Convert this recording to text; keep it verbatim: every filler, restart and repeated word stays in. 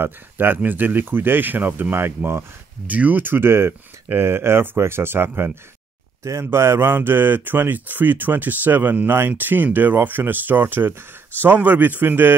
That means the liquidation of the magma due to the uh, earthquakes has happened. Then by around uh, twenty-three, twenty-seven, nineteen, the eruption started somewhere between the